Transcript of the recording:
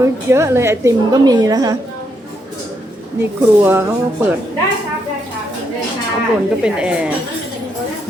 เยอะเลยไอติมก็มีนะคะ นี่ครัวเขาก็เปิด ได้ครับได้ครับ ข้างบนก็เป็นแอร์